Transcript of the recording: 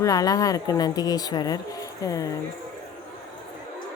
அழகாக இருக்குது நந்திகேஸ்வரர்.